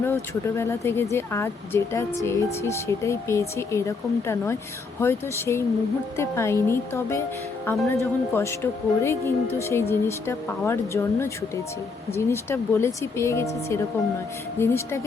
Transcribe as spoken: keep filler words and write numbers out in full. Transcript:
ছোটোবেলা থেকে যে আজ যেটা চেয়েছি সেটাই পেয়েছি এরকমটা নয়, হয়তো সেই মুহূর্তে পাইনি, তবে আমরা যখন কষ্ট করে কিন্তু সেই জিনিসটা পাওয়ার জন্য ছুটেছি, জিনিসটা বলেছি পেয়ে গেছি সেরকম নয়, জিনিসটাকে।